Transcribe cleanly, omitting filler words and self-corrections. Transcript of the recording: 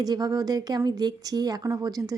যেভাবে ওদেরকে আমি দেখছি এখনও পর্যন্ত।